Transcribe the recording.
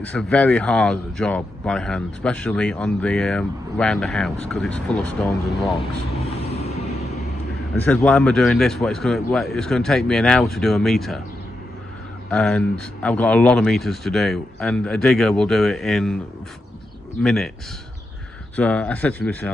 It's a very hard job by hand, especially on the round the house, because it's full of stones and rocks. And says, why am I doing this? Well, it's going to take me an hour to do a meter, and I've got a lot of meters to do, and a digger will do it in minutes. So I said to myself,